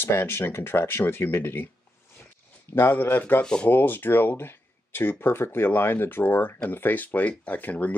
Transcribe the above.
Expansion and contraction with humidity. Now that I've got the holes drilled to perfectly align the drawer and the faceplate, I can remove.